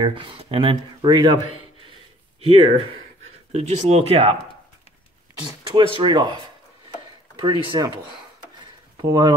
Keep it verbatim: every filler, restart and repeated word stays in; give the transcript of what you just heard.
And then right up here, there's just a little cap. Just twist right off. Pretty simple. Pull that